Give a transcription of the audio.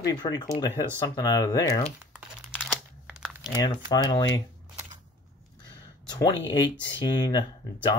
It'd be pretty cool to hit something out of there. And finally, 2018